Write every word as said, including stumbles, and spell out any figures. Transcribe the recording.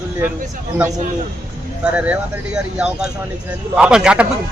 లేరు ఇంతకుముందు. సరే, రేవంత్ రెడ్డి గారు ఈ అవకాశాన్ని ఇచ్చినందుకు.